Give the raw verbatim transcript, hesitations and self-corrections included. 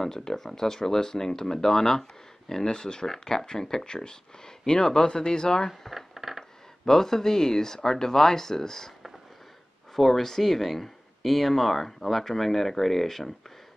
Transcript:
Tons of difference. That's for listening to Madonna, and this is for capturing pictures. You know what both of these are? Both of these are devices for receiving E M R, electromagnetic radiation.